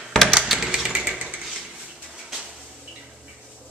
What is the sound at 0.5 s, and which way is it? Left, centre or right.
Tap, centre.